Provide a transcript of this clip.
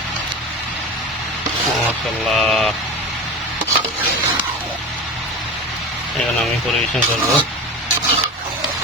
মাশাআল্লাহ। এখন আমি পরিবেশন করব।